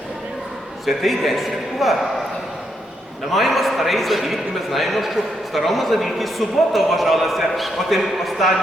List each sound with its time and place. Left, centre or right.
0.9 s a man's voice: centre
3.3 s a man's voice: centre